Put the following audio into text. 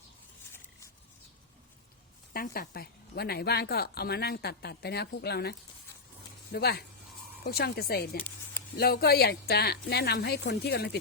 ตั้งตัดไป วันไหนว่างก็เอามานั่งตัดตัดไปนะพวกเรานะ รู้ป่ะ พวกช่องเกษตรเนี่ย เราก็อยากจะแนะนำให้คนที่กำลังติด